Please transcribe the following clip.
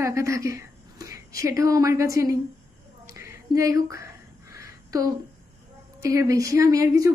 টাকা থাকে, সেটাও আমার কাছে নেই। যাই হোক, তো এর বেশি আমি আর কিছু।